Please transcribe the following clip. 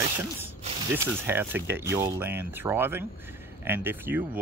This is how to get your land thriving. And if you